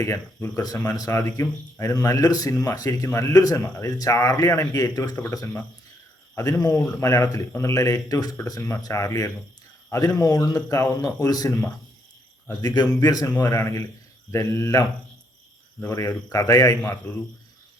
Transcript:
ദുൽഖർ സൽമാന് സാധിക്കും. അതിന് നല്ലൊരു സിനിമ, ശരിക്കും നല്ലൊരു സിനിമ, അതായത് ചാർലിയാണ് എനിക്ക് ഏറ്റവും ഇഷ്ടപ്പെട്ട സിനിമ. അതിന് മുകളിൽ മലയാളത്തിൽ എന്നുള്ളതിൽ ഏറ്റവും ഇഷ്ടപ്പെട്ട സിനിമ ചാർലിയായിരുന്നു. അതിന് മുകളിൽ നിൽക്കാവുന്ന ഒരു സിനിമ, അതിഗംഭീര സിനിമ വരാണെങ്കിൽ ഇതെല്ലാം എന്താ പറയുക, ഒരു കഥയായി മാത്രം, ഒരു